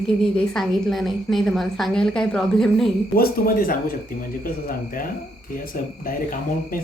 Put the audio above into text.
किती ते सांगितलं नाही, नाही तर मला सांगायला काही प्रॉब्लेम नाही. वस्तूमध्ये सांगू शकते, म्हणजे कसं सांगत्या की असं डायरेक्ट अमाऊंट नाही.